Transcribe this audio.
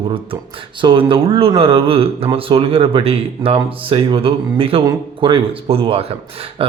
உறுத்தும். So இந்த உள்ளுணர்வு நம்ம சொல்கிறபடி நாம் செய்வதோ மிகவும் குறைவு பொதுவாக.